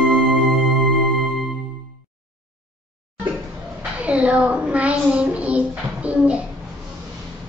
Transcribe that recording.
Hello, my name is Linda.